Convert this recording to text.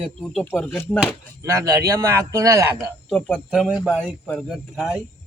તું તો પ્રગટ ના થાય. ના, દરિયામાં આગ તો ના લાગે. તો પથ્થરમાં બાળક પ્રગટ થાય.